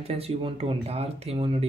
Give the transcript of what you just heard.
Friends, you want to on dark theme on your